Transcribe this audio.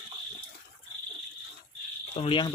ต้องเลี้ยง